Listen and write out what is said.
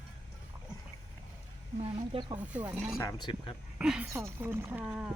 มาไหมเจ้าของสวนนะ 30ครับ ขอบคุณค่ะ